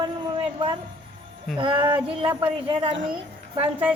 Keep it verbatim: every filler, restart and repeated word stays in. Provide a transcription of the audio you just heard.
उमेदवार अ, जिल्हा परिषद आणि पंचायत.